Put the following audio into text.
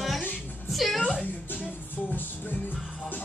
Two.